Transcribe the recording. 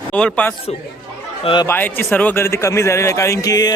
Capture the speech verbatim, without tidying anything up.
जवळपास अ, बाहेरची सर्व गर्दी कमी झालेली आहे, कारण की.